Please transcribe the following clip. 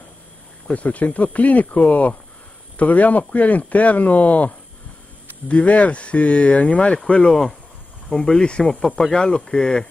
Questo è il centro clinico, troviamo qui all'interno diversi animali, quello è un bellissimo pappagallo che